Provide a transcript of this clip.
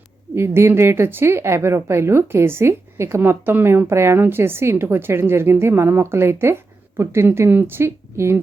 దీని రేట్ వచ్చి 50 రూపాయలు కేజీ. ఇక మొత్తం మేము ప్రయాణం చేసి ఇంటికి వచ్చేయడం జరిగింది. మన మొక్కలైతే పుట్టింటి నుంచి ఈ